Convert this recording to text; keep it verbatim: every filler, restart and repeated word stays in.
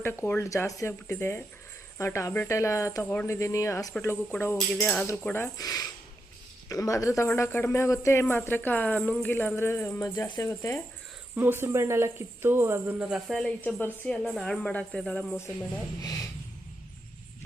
Cold ಜಾಸ್ತಿ ಆಗಿಬಿಟ್ಟಿದೆ. ಆ ಟ್ಯಾಬ್ಲೆಟ್ ಎಲ್ಲ ತೊಗೊಂಡಿದ್ದೀನಿ, ಹಾಸ್ಪಿಟ್ಲಿಗೂ ಕೂಡ ಹೋಗಿದೆ. ಆದರೂ ಕೂಡ ಮಾತ್ರೆ ತೊಗೊಂಡಾಗ ಕಡಿಮೆ ಆಗುತ್ತೆ, ಮಾತ್ರೆ ಕಾ ನುಂಗಿಲ್ಲ ಅಂದರೆ ಜಾಸ್ತಿ ಆಗುತ್ತೆ. ಮೂಸಂಬಿ ಹಣ್ಣೆಲ್ಲ ಕಿತ್ತು ಅದನ್ನು ರಸ ಎಲ್ಲ ಈಚೆ ಬರೆಸಿ ಎಲ್ಲ ನಾಳು ಮಾಡಾಕ್ತಾಯಿದ್ದಾಳೆ ಮೂಸಂಬಿ ಹಣ್ಣು.